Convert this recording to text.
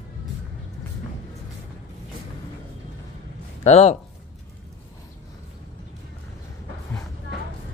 Tới luôn.